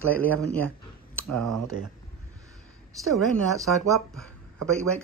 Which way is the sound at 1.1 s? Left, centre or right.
Centre.